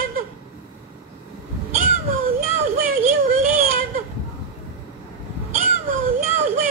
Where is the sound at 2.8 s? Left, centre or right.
Right.